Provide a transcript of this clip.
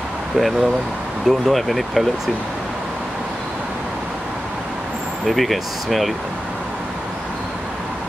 Put another one. Don't have any pellets in. Maybe you can smell it.